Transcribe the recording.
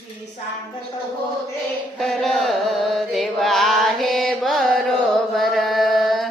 मी सांगत होते खरं, देव आहे बरोबर.